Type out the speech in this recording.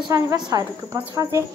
Seu aniversário, o que eu posso fazer?